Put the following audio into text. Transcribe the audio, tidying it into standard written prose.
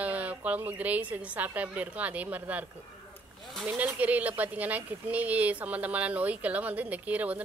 குழம்பு கிரேவி செஞ்சு சாப்பிட்டா எப்படி இருக்கும் அதே மாதிரி தான் இருக்குது. மின்னல் கீரையில் பார்த்தீங்கன்னா கிட்னி சம்மந்தமான நோய்க்கெல்லாம் வந்து இந்த கீரை வந்து.